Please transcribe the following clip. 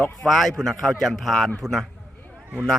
อกฝ้ายพุ้นนะ ข้าวจันพานพุ้นนะ พุ้นนะ